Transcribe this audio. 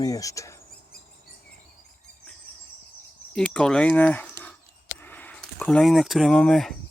Jeszcze. I kolejne, które mamy.